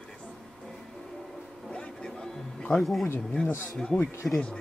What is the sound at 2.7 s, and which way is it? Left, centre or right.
Speech, centre.